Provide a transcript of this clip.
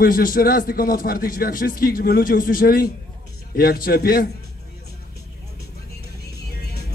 Jeszcze raz, tylko na otwartych drzwiach wszystkich, żeby ludzie usłyszeli, jak czepie.